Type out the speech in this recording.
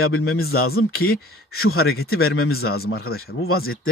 Yapabilmemiz lazım ki şu hareketi vermemiz lazım arkadaşlar. Bu vaziyette.